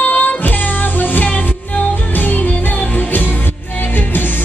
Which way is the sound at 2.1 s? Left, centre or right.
Left.